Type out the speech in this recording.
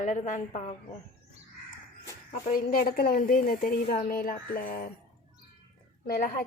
வளருதான்னு பார்ப்போம். அப்புறம் இந்த இடத்துல வந்து இந்த தெரியுதா மேலாப்பில் மிளகாய்.